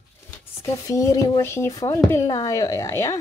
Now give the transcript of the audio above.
Iska fiiri wixii fool bilaayo ya.